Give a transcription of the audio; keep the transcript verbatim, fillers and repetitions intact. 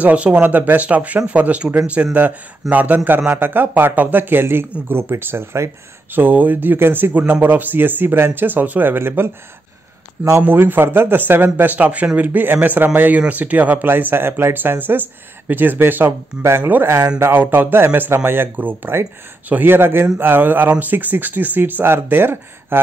Also one of the best option for the students in the northern Karnataka, part of the K L E group itself, right? So you can see good number of C S C branches also available. Now moving further, the seventh best option will be M S Ramaiah University of Applied, Applied Sciences, which is based off Bangalore and out of the M S Ramaiah group, right? So here again, uh, around six sixty seats are there. Uh,